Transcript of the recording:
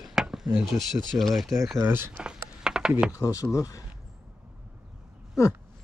And it just sits there like that, guys. Give you a closer look. Huh.